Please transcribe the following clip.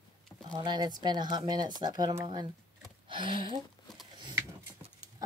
Hold on, it's been a hot minute since I put them on.